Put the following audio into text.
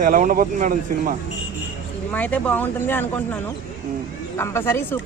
ఎలా ఉండబోతుంది madam cinema? Cinema అయితే బాగుంటుంది అనుకుంటున్నాను. కంపల్సరీ.